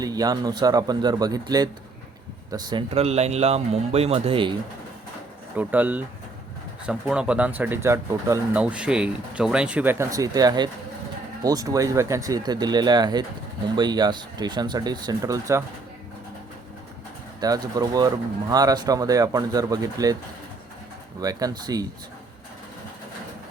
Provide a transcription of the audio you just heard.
यानुसार आपण जर बघितलेत तर सेंट्रल लाईनला मुंबईमध्ये टोटल संपूर्ण पदांसाठीच्या टोटल 984 वॅकन्सी इथे आहेत. Post wise vacancy इथे दिलेल्या आहेत मुंबई या स्टेशनसाठी सेंट्रलचा. त्याचबरोबर महाराष्ट्रामध्ये आपण जर बघितलेत वॅकन्सीज.